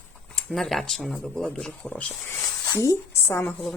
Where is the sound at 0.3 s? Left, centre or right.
Centre.